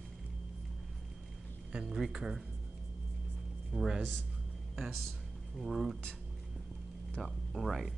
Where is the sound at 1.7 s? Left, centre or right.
Centre.